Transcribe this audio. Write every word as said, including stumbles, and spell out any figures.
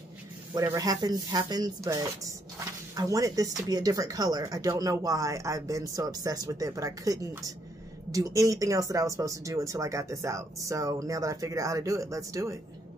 Whatever happens, happens, but I wanted this to be a different color. I don't know why I've been so obsessed with it, but I couldn't do anything else that I was supposed to do until I got this out. So now that I figured out how to do it, let's do it.